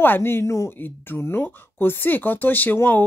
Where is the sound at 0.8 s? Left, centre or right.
Left.